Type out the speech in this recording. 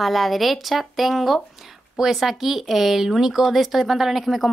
A la derecha tengo pues aquí el único de estos de pantalones que me compré.